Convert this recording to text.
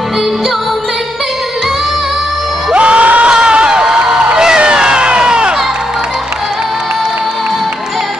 Don't make me love.